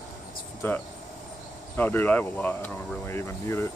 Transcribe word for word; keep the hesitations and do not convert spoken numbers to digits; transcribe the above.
That. Oh, dude, I have a lot. I don't really even need it.